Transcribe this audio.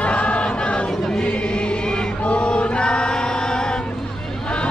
Lipunan.